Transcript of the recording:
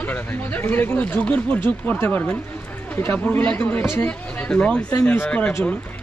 এগুলো কিন্তু যুগের পর যুগ পরতে পারবেন। এই কাপড়গুলো কিন্তু হচ্ছে long time use করার জন্য।